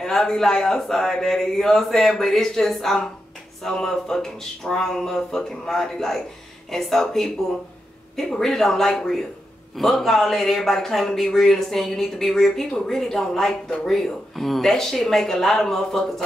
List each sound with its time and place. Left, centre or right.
0.0 s speech: centre